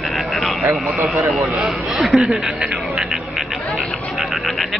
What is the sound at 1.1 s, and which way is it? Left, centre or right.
Speech, centre.